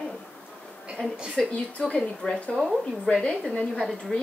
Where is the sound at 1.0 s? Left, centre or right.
Left.